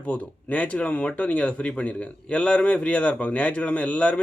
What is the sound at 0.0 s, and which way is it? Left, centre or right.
Speech, left.